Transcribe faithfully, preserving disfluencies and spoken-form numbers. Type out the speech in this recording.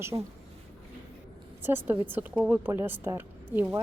Це сто відсотків поліестер. І